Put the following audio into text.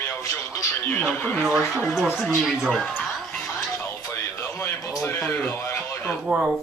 Меня вообще в душу не видел. Нет, ты меня вообще в душу не видел. Алфавит давно не повторяли, Алфавит. Давай, молодец. Какой.